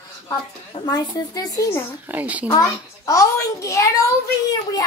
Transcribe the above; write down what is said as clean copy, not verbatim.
Up with my sister Sheena. Hi, Sheena. Oh, and get over here. We